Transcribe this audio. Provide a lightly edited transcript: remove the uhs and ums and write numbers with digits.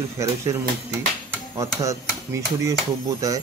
ফেরোসের মূর্তি, অর্থাৎ মিশরীয় সভ্যতায়।